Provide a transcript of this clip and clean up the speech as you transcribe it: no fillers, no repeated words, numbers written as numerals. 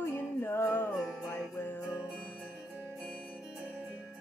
You know I will.